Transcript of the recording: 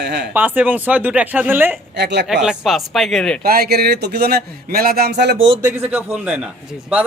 5 এবং 6 দুটো একসাথে নিলে 1 লাখ 1 লাখ 5 পাইকারি রেট। পাইকারি রেট তো কি জানে মেলা দাম চাইলে বহুত দেখেছে, কেউ ফোন দেয় না।